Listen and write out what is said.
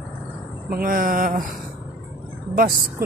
Mga bus.